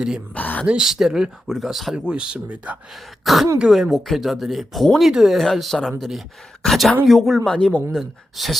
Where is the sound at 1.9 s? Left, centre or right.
Centre.